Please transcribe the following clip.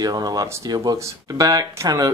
I own a lot of steelbooks. The back kind of